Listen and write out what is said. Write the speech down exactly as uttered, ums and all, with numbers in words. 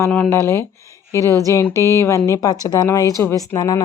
మనం ఉండాలి. ఈరోజు ఏంటి ఇవన్నీ పచ్చదనం అవి చూపిస్తున్నాను.